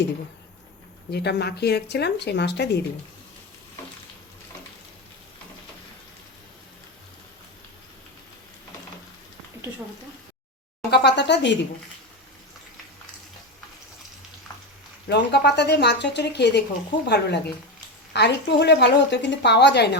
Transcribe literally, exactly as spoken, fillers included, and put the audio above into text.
দিব। যেটা মাখিয়ে রাখছিলাম সেই মাছটা দিয়ে দিব। একটু সরতো। লঙ্কা পাতাটা দিয়ে দিব। লঙ্কা পাতা দিয়ে মাছ চচ্চড়ি খেয়ে দেখো, খুব ভালো লাগে। আর একটু হলে ভালো হতো, কিন্তু পাওয়া যায় না।